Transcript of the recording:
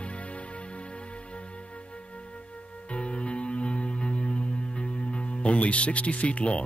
Only 60 feet long.